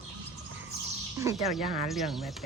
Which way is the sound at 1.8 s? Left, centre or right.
Centre.